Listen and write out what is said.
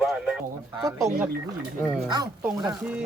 ก็ตรงกับ ตรงกับที่